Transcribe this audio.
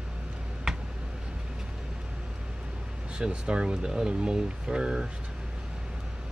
Should have started with the other mold first.